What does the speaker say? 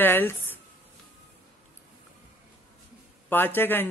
Sales, पाचक।